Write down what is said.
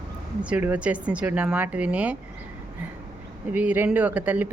చూడు వచ్చేస్తుంది చూడు నా మాట విని. ఇవి రెండు ఒక తల్లి.